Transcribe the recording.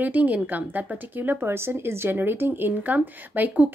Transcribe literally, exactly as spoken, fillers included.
Income. That particular person is generating income by cooking.